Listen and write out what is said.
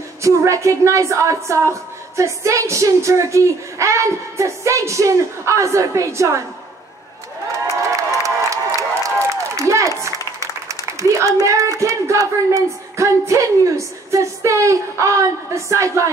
To recognize Artsakh, to sanction Turkey, and to sanction Azerbaijan. Yet, the American government continues to stay on the sidelines.